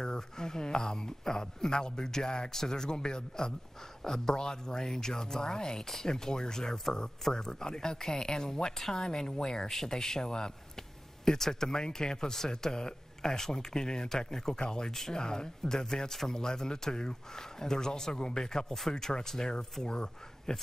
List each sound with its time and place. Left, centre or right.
0.0 s speech: left
11.2 s speech: centre